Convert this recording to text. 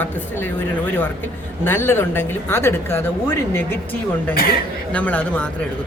ആർട്ടിസ്റ്റിൽ ഒരു വർക്കിൽ നല്ലതുണ്ടെങ്കിലും അതെടുക്കാതെ ഒരു നെഗറ്റീവ് ഉണ്ടെങ്കിൽ നമ്മളത് മാത്രമേ എടുക്കൂ.